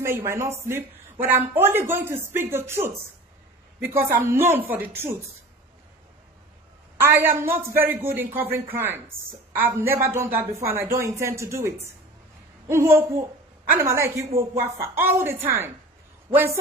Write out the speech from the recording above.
You might not sleep, but I'm only going to speak the truth because I'm known for the truth. I am not very good in covering crimes. I've never done that before and I don't intend to do it. Nhụ okwu, ana m like ikwu okwu afa all the time. When